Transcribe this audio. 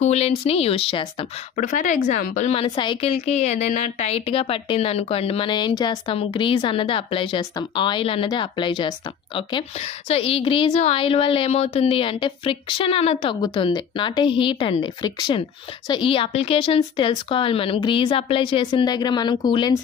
కూలెంట్స్ని use చేస్తాం. ఇప్పుడు for example మన సైకిల్కి ఏదైనా టైట్గా పట్టింది అనుకోండి, మనం ఏం చేస్తాము? గ్రీజ్ అన్నది అప్లై చేస్తాం, ఆయిల్ అన్నది అప్లై చేస్తాం. ఓకే, సో ఈ గ్రీజు ఆయిల్ వల్ల ఏమవుతుంది అంటే ఫ్రిక్షన్ అన్నది తగ్గుతుంది, not a heat అండి, ఫ్రిక్షన్. సో ఈ అప్లికేషన్స్ తెలుసుకోవాలి మనం. గ్రీజ్ అప్లై చేసిన దగ్గర మనం కూలెంట్స్.